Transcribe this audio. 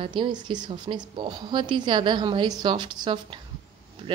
हूँ। इसकी सॉफ्टनेस बहुत ही ज़्यादा हमारी सॉफ्ट सॉफ्ट।